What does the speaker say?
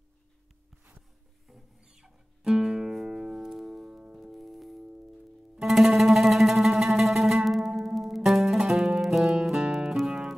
(no speech)